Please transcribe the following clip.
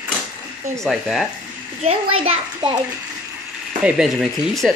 Just like that. Just like that, Daddy. Hey, Benjamin, can you set